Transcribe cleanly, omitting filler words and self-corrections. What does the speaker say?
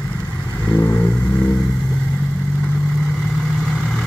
(no speech)